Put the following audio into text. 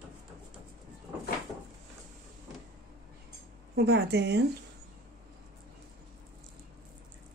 وبعدين.